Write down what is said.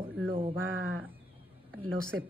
Lo separa.